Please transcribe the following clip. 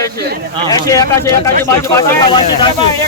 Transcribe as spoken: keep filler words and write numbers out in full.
એંશી, એકાશી, એકાશી, બાસી, બાસી, બાસી, ત્યાસી.